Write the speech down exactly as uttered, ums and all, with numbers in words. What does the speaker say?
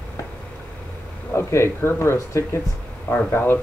Okay, Kerberos tickets are valid.